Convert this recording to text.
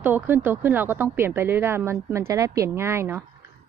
โตขึ้นโตขึ้นเราก็ต้องเปลี่ยนไปเรื่อยๆมันจะได้เปลี่ยนง่ายเนาะ